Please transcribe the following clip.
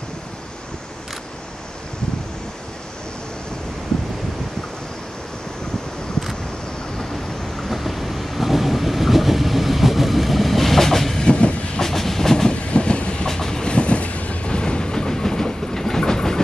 (no speech)